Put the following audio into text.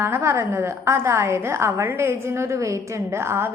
പറയുന്നത്. അതായത് അവളുടെ ഏജിനൊരു വെയിറ്റ് ഉണ്ട്, ആ.